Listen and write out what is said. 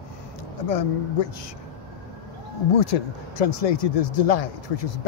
which Wooten translated as delight, which was